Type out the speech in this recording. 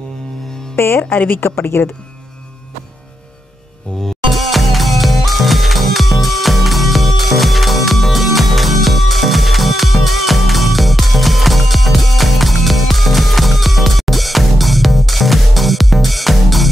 பெயர் அறிவிக்கப்படுகிறது.